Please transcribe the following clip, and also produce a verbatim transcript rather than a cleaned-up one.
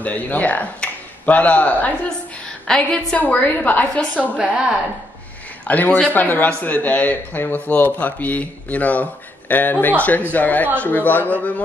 Day, you know? Yeah. But uh, I just, I get so worried about, I feel so bad. I think we're gonna spend the rest of the day playing with little puppy, you know, and we'll making sure he's all right. Should we vlog a little bit more?